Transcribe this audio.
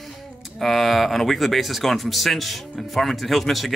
On a weekly basis, going from Cinch in Farmington Hills, Michigan.